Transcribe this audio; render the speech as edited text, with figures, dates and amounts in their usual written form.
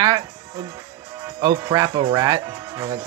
Oh crap, a rat.